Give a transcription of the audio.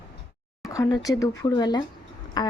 এখন হচ্ছে দুপুরবেলা, আর।